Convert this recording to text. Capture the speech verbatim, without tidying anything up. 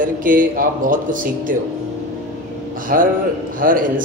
करके आप बहुत कुछ सीखते हो। हर हर।